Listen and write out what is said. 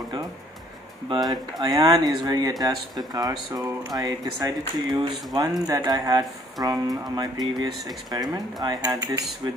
But Ayaan is very attached to the car, so I decided to use one that I had from my previous experiment. I had this with